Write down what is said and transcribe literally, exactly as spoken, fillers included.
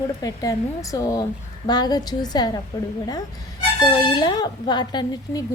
కూడా పెట్టాను. సో బాగా చూశారు అప్పుడు కూడా. సో ఇలా వాటన్నిటిని.